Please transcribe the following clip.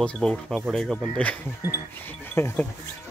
सुबह उठना पड़ेगा बंदे।